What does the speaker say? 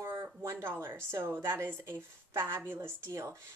$1. So that is a fabulous deal.